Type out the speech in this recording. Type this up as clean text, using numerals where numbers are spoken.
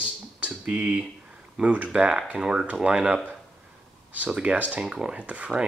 To be moved back in order to line up so the gas tank won't hit the frame.